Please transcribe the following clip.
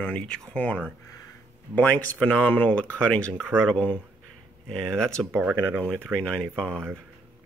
On each corner. Blank's phenomenal, the cutting's incredible, and that's a bargain at only $3.95.